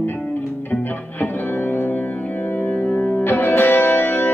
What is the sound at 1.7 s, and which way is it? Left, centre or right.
Music, left.